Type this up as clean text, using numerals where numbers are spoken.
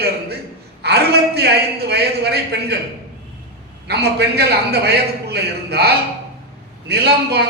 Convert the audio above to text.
இருந்து 65 வயது வரை பெண்கள், நம்ம பெண்கள் அந்த வயதுக்குள்ள இருந்தால் நிலம் வாங்க.